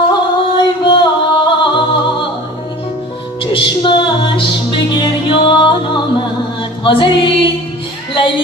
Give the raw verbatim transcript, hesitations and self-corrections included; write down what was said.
وای وای، چشمش به گریان آمد. حاضری؟ لیلی.